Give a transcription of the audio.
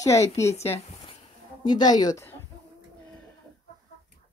Чай Петя. Не дает.